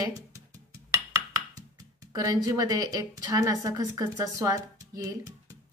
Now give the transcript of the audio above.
करंजीमध्ये एक छान असा खसखसचा स्वाद येईल.